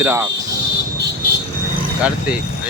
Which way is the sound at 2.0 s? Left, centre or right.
Centre.